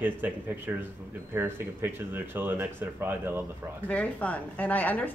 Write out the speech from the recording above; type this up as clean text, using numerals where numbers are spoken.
Kids taking pictures, the parents taking pictures of their children next to the frog. They love the frog. Very fun. And I understand.